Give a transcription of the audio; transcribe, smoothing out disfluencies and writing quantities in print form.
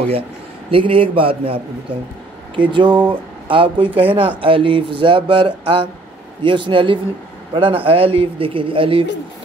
हो गया। लेकिन एक बात मैं आपको बताऊं कि जो आप कोई कहे ना अलिफ ज़बर आ, ये उसने अलिफ पढ़ा ना, अलिफ, देखिए जी अलिफ।